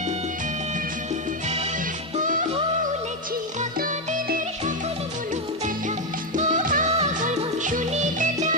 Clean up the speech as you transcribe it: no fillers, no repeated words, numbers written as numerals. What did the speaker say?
ভুলেছি গত দিনের সকল মনোব্যথা, ও পাগল মন শুনিতে।